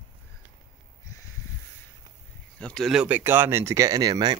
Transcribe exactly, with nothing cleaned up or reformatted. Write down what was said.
I have to do a little bit gardening to get in here, mate.